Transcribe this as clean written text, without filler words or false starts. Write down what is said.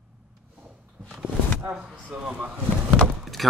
Ach, was soll man machen?